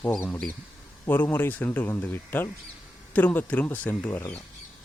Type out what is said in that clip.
போக முடியும். ஒரு முறை சென்று வந்துவிட்டால் திரும்ப திரும்ப சென்று வரலாம்.